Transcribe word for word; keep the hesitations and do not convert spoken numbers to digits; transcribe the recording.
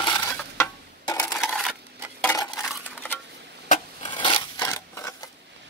(no speech)